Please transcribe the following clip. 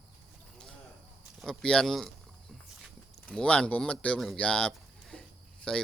มาเปลี่ยน หมู่บ้านผมมาเติมน้ำยา ใส่